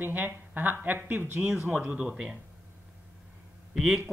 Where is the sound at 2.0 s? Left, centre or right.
Centre.